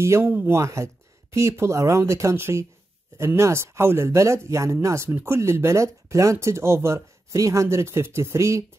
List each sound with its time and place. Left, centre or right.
0.0 s speech: right
0.3 s speech: right
0.6 s speech: right